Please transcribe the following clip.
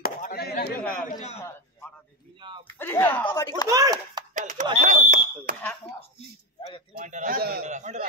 Kabaddi.